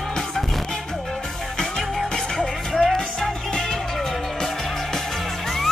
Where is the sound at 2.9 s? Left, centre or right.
Centre.